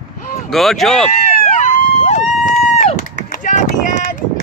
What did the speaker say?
Good job. Good job, Ian.